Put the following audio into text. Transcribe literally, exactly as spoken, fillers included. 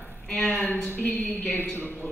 And he gave to the political